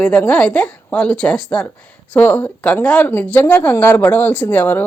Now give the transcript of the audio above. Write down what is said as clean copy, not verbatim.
విధంగా అయితే వాళ్ళు చేస్తారు. సో నిజంగా కంగారు పడవలసింది ఎవరు?